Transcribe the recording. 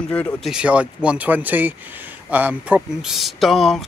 or DCI 120. Problems start.